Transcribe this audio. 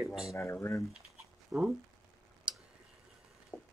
Running out of room. Well,